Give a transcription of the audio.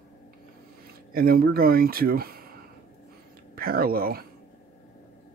And then we're going to parallel.